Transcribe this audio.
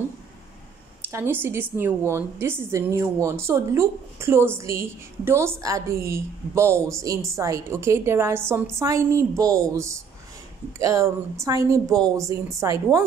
Can you see this new one? This is the new one. So look closely, those are the balls inside. Okay, there are some tiny balls inside. Once